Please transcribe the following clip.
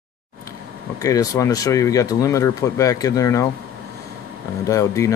Okay, just wanted to show you we got the limiter put back in there now. Diode D9.